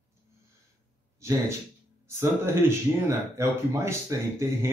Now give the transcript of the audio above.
Gente, Santa Regina é o que mais tem. Tem.